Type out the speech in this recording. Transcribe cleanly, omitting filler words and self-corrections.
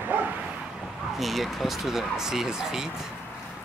Can you get close to see his feet?